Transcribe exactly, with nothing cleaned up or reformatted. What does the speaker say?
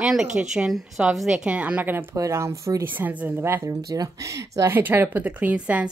And the kitchen. So obviously I can't, I'm not gonna put um fruity scents in the bathrooms, you know. So I try to put the clean scents.